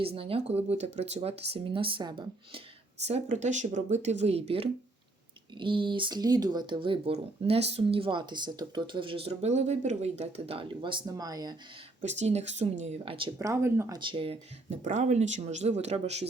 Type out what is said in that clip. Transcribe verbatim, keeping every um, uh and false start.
Знання, коли будете працювати самі на себе. Це про те, щоб робити вибір і слідувати вибору, не сумніватися. Тобто, от ви вже зробили вибір, ви йдете далі. У вас немає постійних сумнівів, а чи правильно, а чи неправильно, чи, можливо, треба щось.